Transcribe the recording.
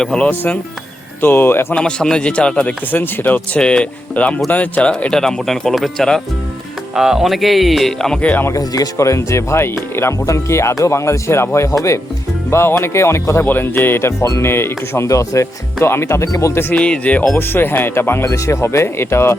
ভালো আছেন। তো এখন আমার সামনে যে চারাটা দেখতেছেন সেটা হচ্ছে রামবুটানের চারা। এটা রামবুটান কলপের চারা। অনেকেই আমার কাছে জিজ্ঞেস করেন যে ভাই, রামবুটান কি আদৌ বাংলাদেশের আবহাওয়ায় হবে? বা অনেকে অনেক কথা বলেন যে এটার ফল নিয়ে একটু সন্দেহ আছে। তো আমি তাদেরকে বলতেছি যে অবশ্যই হ্যাঁ, এটা বাংলাদেশে হবে। এটা